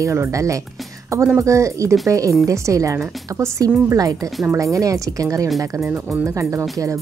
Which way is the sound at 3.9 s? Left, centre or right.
Right.